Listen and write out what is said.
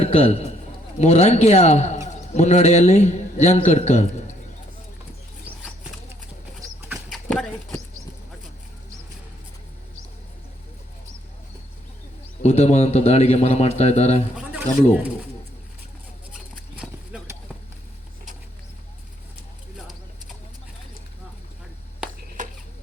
Kadkal ಮೂರಂಕೆಯ ಮುನ್ನಡೆಯಲ್ಲಿ John Kadkal. ಉತ್ತಮವಾದಂಥ ದಾಳಿಗೆ ಮನ ಮಾಡ್ತಾ ಇದ್ದಾರೆ ಕಮಲು.